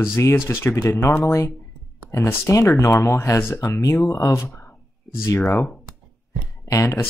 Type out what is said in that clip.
Z is distributed normally, and the standard normal has a mu of 0 and a